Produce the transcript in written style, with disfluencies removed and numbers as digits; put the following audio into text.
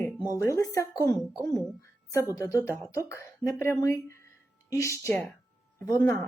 Молилися кому? Кому? Це буде додаток непрямий. І ще вона.